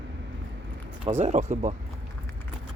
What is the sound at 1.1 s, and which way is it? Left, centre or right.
Speech, right.